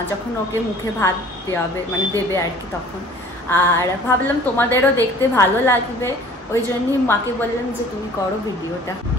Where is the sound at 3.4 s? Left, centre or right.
Centre.